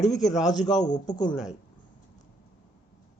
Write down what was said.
అడవికి రాజుగా ఒప్పుకున్నాయి.